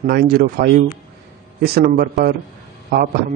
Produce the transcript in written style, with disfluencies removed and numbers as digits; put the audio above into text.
905। इस नंबर पर आप हमें।